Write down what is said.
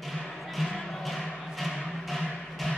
(no speech)